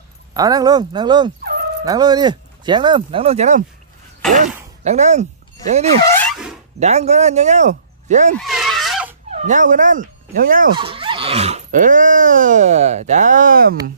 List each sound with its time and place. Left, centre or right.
0.3 s speech: centre
4.2 s speech: centre
4.8 s speech: right
6.0 s a sound: centre
6.8 s speech: right
8.4 s a sound: centre
9.3 s speech: right